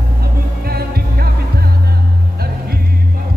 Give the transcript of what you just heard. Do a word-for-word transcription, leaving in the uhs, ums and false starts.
Abot nga ni Kapitana. Naghipa.